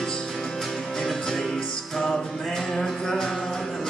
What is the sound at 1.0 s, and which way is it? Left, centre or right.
Music, centre.